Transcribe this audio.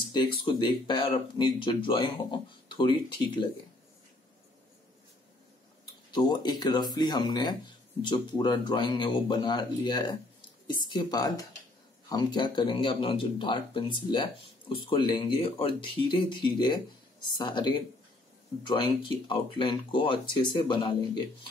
Mistakes को देख पाए और अपनी जो ड्राइंग हो थोड़ी ठीक लगे। तो एक रफली हमने जो पूरा ड्राइंग है वो बना लिया है। इसके बाद हम क्या करेंगे, अपना जो डार्क पेंसिल है उसको लेंगे और धीरे धीरे सारे ड्राइंग की आउटलाइन को अच्छे से बना लेंगे।